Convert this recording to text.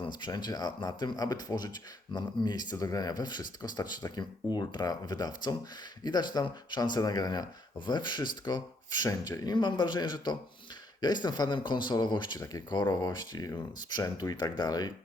Na sprzęcie, a na tym, aby tworzyć nam miejsce do grania we wszystko, stać się takim ultra wydawcą i dać nam szansę na grania we wszystko, wszędzie. I mam wrażenie, że to ja jestem fanem konsolowości, takiej korowości, sprzętu i tak dalej.